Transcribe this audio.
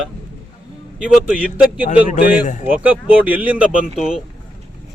ಇವತ್ತು ಇದ್ದಕ್ಕಿದ್ದಂತೆ ವಕ್ಫ್ ಬೋರ್ಡ್ ಎಲ್ಲಿಂದ ಬಂತು?